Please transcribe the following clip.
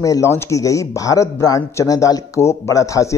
में लॉन्च की गई भारत ब्रांड चना दाल को बढ़त हासिल।